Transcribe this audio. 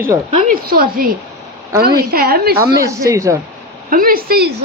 સોર. અમિત સોર છે. અમિત. થાય અમિત. અમિત સિંહ સોર. અમિત સિંહ.